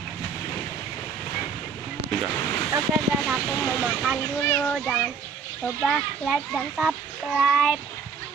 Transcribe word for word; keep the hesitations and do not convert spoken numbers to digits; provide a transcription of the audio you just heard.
Tiga. Oke guys, aku mau makan dulu. Jangan lupa like dan subscribe.